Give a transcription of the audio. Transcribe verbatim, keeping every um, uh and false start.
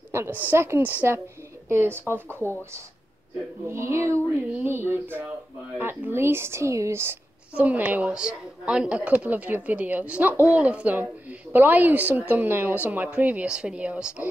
Now the second step is, of course, you need at least to use thumbnails on a couple of your videos. Not all of them, but I used some thumbnails on my previous videos.